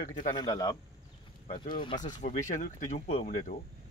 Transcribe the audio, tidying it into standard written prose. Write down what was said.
Kita tanam dalam. Lepas tu masa supervision tu kita jumpa benda tu.